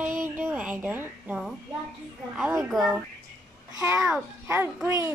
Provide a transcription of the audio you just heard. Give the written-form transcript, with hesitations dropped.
Are you doing? I don't know. I will go. Help! Help, Green!